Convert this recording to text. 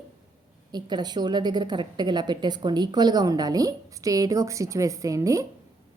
ఇక్కడ షోల్డర్ దగ్గర కరెక్ట్గా ఇలా పెట్టేసుకోండి, ఈక్వల్గా ఉండాలి. స్ట్రేట్గా ఒక స్టిచ్ వేసేయండి.